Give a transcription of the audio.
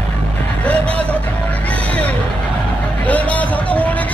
जय मा सातपुरी की, जय मा सातपुरी।